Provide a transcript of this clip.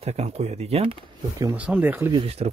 Stakan qo'yadigan yoki bo'lmasa bunday qilib yig'ishtirib.